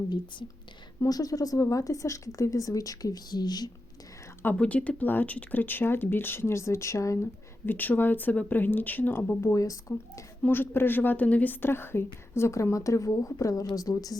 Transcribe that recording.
Віці. Можуть розвиватися шкідливі звички в їжі, або діти плачуть, кричать більше, ніж звичайно, відчувають себе пригнічено або боязко, можуть переживати нові страхи, зокрема тривогу при розлуці.